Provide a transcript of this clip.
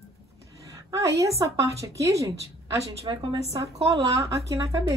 Aí, essa parte aqui, gente, a gente vai começar a colar aqui na cabeça.